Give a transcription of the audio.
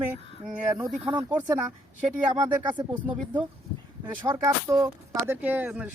নদী খনন করছে না, সেটি আমাদের কাছে প্রশ্নবিদ্ধ। সরকার তো তাদেরকে।